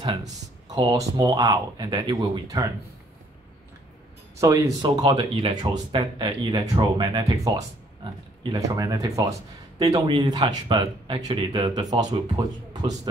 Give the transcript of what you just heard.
Called small r, and then it will return. So it's so-called the electromagnetic force. Electromagnetic force. They don't really touch, but actually the force will push.